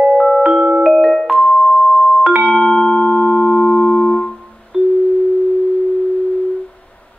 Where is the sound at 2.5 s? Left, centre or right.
Centre.